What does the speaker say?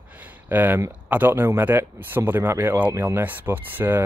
I don't know who made it. Somebody might be able to help me on this, but